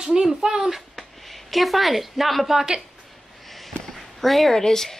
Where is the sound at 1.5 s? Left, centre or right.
Centre.